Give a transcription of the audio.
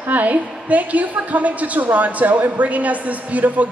Hi. Thank you for coming to Toronto and bringing us this beautiful